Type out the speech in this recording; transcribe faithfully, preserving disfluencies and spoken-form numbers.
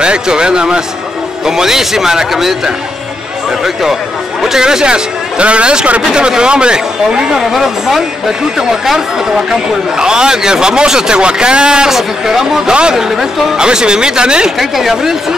Perfecto, vean nada más. Comodísima la camioneta. Perfecto. Muchas gracias. Te lo agradezco. Repíteme tu nombre. Paulino Romero Guzmán, del Club Tehuacán, de Tehuacán, Puebla. ¡Ah, el famoso Tehuacán! Los esperamos no, en el evento. A ver si me invitan, ¿eh? treinta de abril, sí.